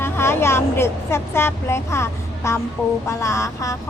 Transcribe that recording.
นะคะ ยามดึกแซ่บๆเลยค่ะตำปูปลาร้าค่ะ